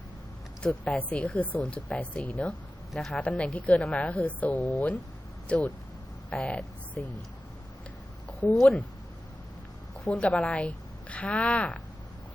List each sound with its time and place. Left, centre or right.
0.6 s a woman's voice: centre
2.9 s speech: centre
3.2 s a woman's voice: centre
8.3 s a sound: centre
8.5 s speech: centre
10.2 s a woman's voice: centre